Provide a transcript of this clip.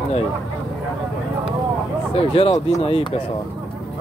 Olha aí. Seu Geraldino aí, pessoal.